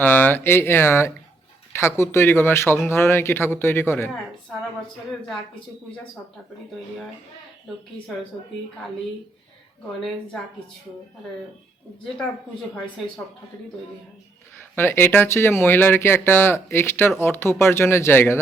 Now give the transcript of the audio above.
এই ঠাকুর তৈরি করেন, মানে সব ধরনের কি ঠাকুর তৈরি করেন? হ্যাঁ, সারা বছরের যা কিছু পূজা সব ঠাকুরই তৈরি হয়। লক্ষ্মী, সরস্বতী, কালী, গণেশ, যা কিছু মানে যেটা পুজো হয় সেই সব ঠাকুরই তৈরি হয়। মানে এটা হচ্ছে যে মহিলার কি একটা এক্সট্রা অর্থ উপার্জনের জায়গা।